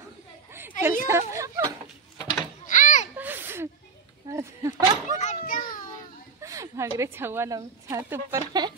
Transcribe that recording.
भाग रे छुआ लोग छत ऊपर है।